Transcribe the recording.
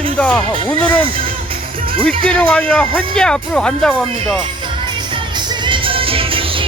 오늘은 을지로가 아니라 헌재 앞으로 간다고 합니다.